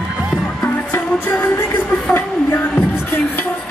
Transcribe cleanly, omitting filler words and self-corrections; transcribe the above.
I told y'all niggas before, y'all niggas can't fuck.